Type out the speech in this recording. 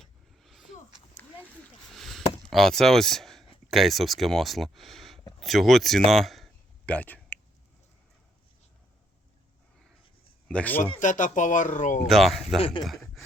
А це ось кейсовське масло. Цього ціна 5. Так що. Вот это поворот! Да.